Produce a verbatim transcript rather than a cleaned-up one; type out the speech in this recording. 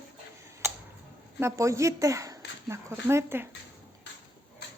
Напоїти, накормити.